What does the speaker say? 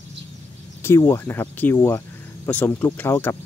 ขี้วัวนะครับขี้วัวผสมคลุกเคล้ากับ